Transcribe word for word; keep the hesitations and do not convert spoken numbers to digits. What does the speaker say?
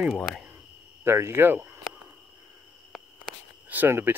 Anyway, there you go. Soon to be.